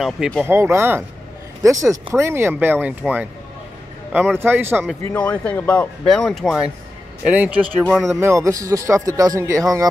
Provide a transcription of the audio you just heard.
Now, people, hold on. This is premium baling twine. I'm going to tell you something. If you know anything about baling twine, it ain't just your run-of-the-mill. This is the stuff that doesn't get hung up.